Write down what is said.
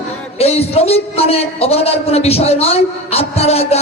এই শ্রমিক মানে অবহেলার কোনো বিষয় নয়। আপনারা।